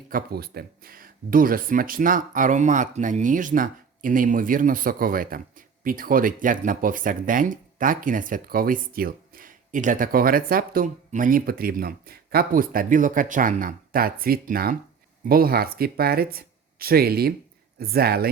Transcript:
Капусти. Дуже смачна, ароматна, ніжна і неймовірно соковита. Підходить як на повсякдень, так і на святковий стіл. І для такого рецепту мені потрібно капуста білокачанна та цвітна, болгарський перець, чилі, зелень.